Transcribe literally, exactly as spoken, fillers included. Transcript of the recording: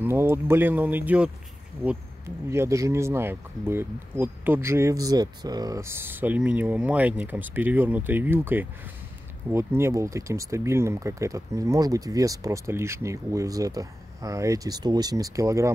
Но вот, блин, он идет, вот я даже не знаю, как бы, вот тот же эф зет э, с алюминиевым маятником, с перевернутой вилкой, вот не был таким стабильным, как этот. Может быть, вес просто лишний у эф зет, а эти сто восемьдесят килограмм.